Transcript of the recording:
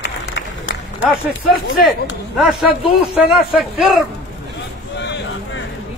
Naše srce, naša duša, naša krv.